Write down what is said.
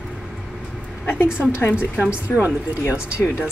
I think sometimes it comes through on the videos too, doesn't